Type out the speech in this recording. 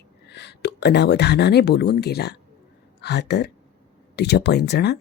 तो अनावधानाने बोलून गेला, हा तर तिच्या पैंजणात.